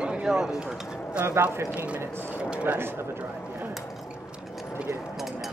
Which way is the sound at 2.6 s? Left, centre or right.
Right.